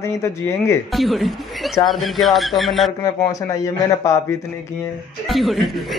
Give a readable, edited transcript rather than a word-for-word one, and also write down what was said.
दिन ही तो जिएंगे, 4 दिन के बाद तो हमें नरक में पहुंचना ही है। मैंने पाप ही इतने किए हैं।